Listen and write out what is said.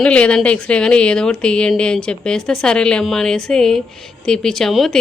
లేదంటే ఎక్స్రే కానీ ఏదో ఒకటి తీయండి అని చెప్పేస్తే సరేలే అమ్మ అనేసి తీపిచ్చాము.